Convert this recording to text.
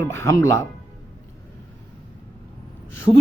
হামলা শুধু।